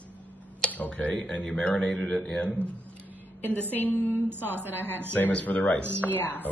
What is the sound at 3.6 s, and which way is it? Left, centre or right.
Speech, left.